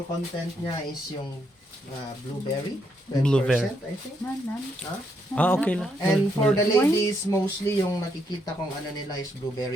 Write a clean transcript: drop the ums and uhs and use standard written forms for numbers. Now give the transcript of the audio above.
Content niya is yung blueberry. 12% Blueberry. I think. Huh? Ah, okay lang. And for the ladies, mostly yung nakikita kong ano nila is blueberry.